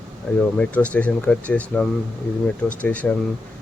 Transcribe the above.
అయ్యో, metro station వచ్చేసినాం. ఇది మెట్రో స్టేషన్.